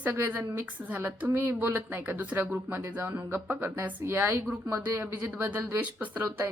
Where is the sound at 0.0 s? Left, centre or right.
Right.